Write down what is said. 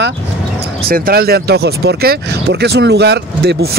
Central de Antojos. ¿Por qué? Porque es un lugar de buffet.